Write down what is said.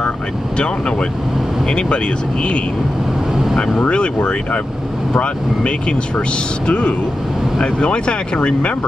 I don't know what anybody is eating. I'm really worried. I brought makings for stew. The only thing I can remember